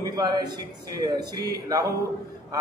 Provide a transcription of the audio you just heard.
उम्मीदवार है श्री राहुल।